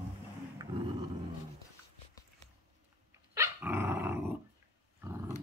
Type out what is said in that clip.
(no speech)